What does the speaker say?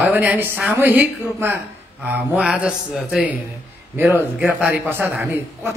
भयो भने हामी सामूहिक रूपमा म आज चाहिँ मेरो गिरफ्तारी पश्चात हामी।